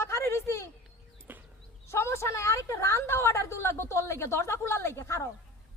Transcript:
খারে রইছি, সমস্যা নাই। আরেকটা রান্দা অর্ডার দূর লাগবো তোর লেগে, দরজা খোলার লেগে। খারো।